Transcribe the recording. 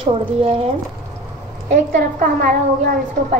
छोड़ दिया है। एक तरफ का हमारा हो गया, हम इसको।